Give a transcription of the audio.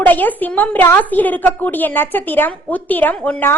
சிம்மம் ராசியில் இருக்கக்கூடிய நட்சத்திரம் உத்திரம் 1ஆம்.